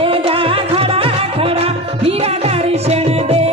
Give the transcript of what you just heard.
जा खड़ा खड़ा, बीरा दर्शन दे।